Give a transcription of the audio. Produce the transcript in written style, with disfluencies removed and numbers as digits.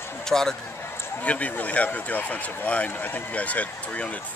We try to do. You got to be really happy with the offensive line. I think you guys had 300.